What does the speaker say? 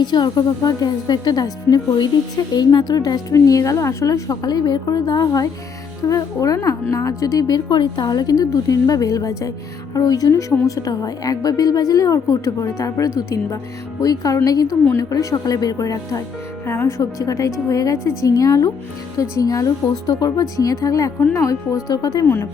এই যে অর্ক বাবা গ্যাস ব্যাগটা ডাস্টবিনে ভরিয়ে দিচ্ছে, এই মাত্র ডাস্টবিন নিয়ে গেল। আসলে সকালেই বের করে দেওয়া হয়, তবে ওরা না না যদি বের করে তাহলে কিন্তু দু তিনবার বেল বাজায়, আর ওই জন্যই সমস্যাটা হয়। একবার বেল বাজালে অর্ক উঠে পড়ে, তারপরে দু তিনবার, ওই কারণে কিন্তু মনে করে সকালে বের করে রাখতে হয়। আর আমার সবজি কাটাই যে হয়ে গেছে ঝিঙে আলু, তো ঝিঙে আলুর পোস্ত করবো। ঝিঙে থাকলে এখন না ওই পোস্তর কথাই মনে পড়ে।